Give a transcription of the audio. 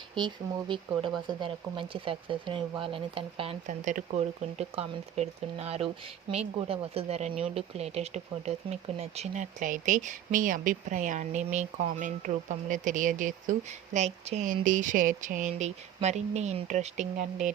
ఈ మూవీ కూడా వసుధరకు మంచి సక్సెస్ను ఇవ్వాలని తన ఫ్యాన్స్ అందరూ కోరుకుంటూ కామెంట్స్ పెడుతున్నారు. మీకు కూడా Vasudhara new look latest photos మీకు నచ్చినట్లయితే మీ అభిప్రాయాన్ని మీ కామెంట్ రూపంలో తెలియజేస్తూ లైక్ చేయండి, షేర్ చేయండి. మరిన్ని ఇంట్రెస్టింగ్ అండ్.